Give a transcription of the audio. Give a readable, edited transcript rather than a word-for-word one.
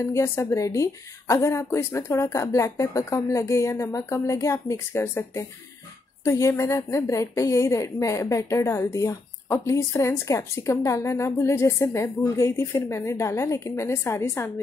बन गया सब रेडी। अगर आपको इसमें थोड़ा ब्लैक पेपर कम लगे या नमक कम लगे आप मिक्स कर सकते हैं। तो ये मैंने अपने ब्रेड पे यही बैटर डाल दिया। और please friends capsicum डालना ना भूले, जैसे मैं भूल गई थी फिर मैंने डाला, लेकिन मैंने सारी सैंडविच।